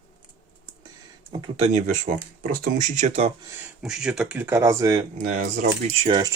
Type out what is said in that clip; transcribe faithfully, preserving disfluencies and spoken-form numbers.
No tutaj nie wyszło. Po prostu musicie to, musicie to kilka razy e, zrobić. Ja jeszcze